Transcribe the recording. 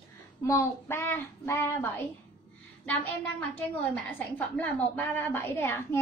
1337. Đầm em đang mặc trên người mã sản phẩm là 1337 đây ạ.